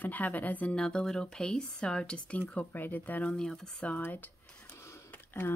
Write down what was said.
And have it as another little piece, so I've just incorporated that on the other side.